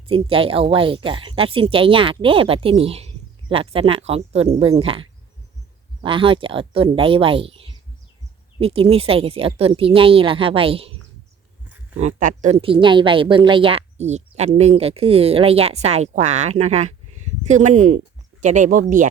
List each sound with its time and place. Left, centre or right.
0.1 s a woman's voice: right
11.9 s a woman's voice: right